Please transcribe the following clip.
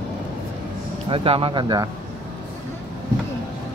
Ayo, Ca, makan, Ca.